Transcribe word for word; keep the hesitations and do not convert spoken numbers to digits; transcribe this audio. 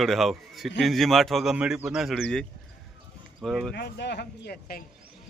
ચડે હાવ સિટીની જીમ આઠ વાગ્યા મેળી પર ના ચડી જાય, બરાબર. નવ દસ અગિયાર થઈ.